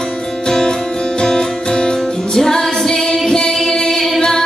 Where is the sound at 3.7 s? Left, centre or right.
Centre.